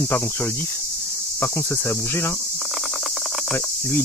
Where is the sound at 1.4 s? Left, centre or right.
Left.